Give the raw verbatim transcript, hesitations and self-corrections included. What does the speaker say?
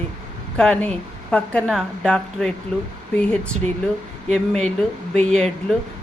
కానీ పక్కన డాక్టరేట్లు, పిహెచ్డీలు, ఎంఏలు, బిఎడ్లు.